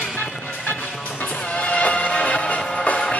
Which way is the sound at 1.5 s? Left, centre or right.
Left.